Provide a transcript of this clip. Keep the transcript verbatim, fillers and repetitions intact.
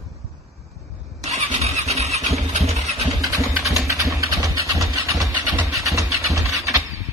(no speech)